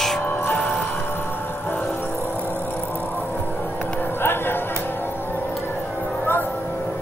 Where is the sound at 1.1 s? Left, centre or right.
Left.